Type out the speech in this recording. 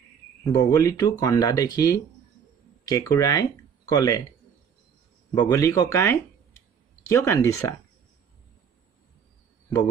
বগলীটো কন্দা দেখি কেঁকোৰাই ক'লে, "বগলী ককাই, কিয় কান্দিছা?"